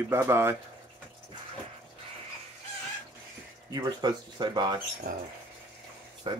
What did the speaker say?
Bye-bye. You were supposed to say bye. Oh. Say